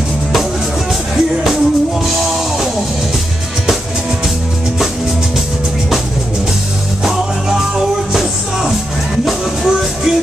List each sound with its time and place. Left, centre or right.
1.1 s music: centre
7.1 s music: centre